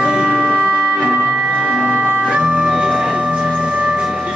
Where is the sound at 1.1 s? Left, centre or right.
Right.